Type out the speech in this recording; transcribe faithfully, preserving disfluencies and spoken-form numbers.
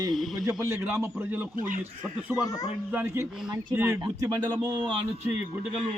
ఈ గొజ్జపల్లి గ్రామ ప్రజలకు ఈ సత్య సువార్త ప్రకటించడానికి ఈ గుత్తి మండలము ఆ నుంచి గుంతకల్లు.